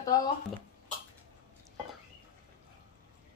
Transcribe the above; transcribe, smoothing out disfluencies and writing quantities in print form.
Todo.